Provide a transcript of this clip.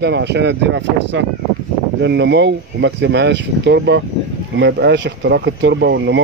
عشان اديلها فرصة للنمو وما اكتمهاش في التربة وما يبقاش اختراق التربة والنمو.